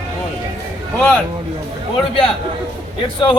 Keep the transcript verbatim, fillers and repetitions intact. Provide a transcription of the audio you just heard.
સોળ સોળ રૂપિયા એકસો.